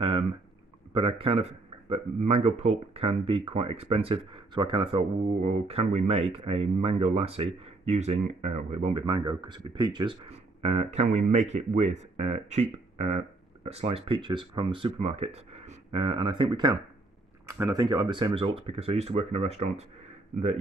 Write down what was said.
But mango pulp can be quite expensive, so I kind of thought, well, can we make a mango lassi using, well, it won't be mango because it'll be peaches. Can we make it with cheap sliced peaches from the supermarket? And I think we can. And I think it'll have the same results because I used to work in a restaurant that